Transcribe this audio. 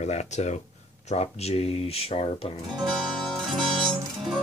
That too. Drop G, sharp. I don't know.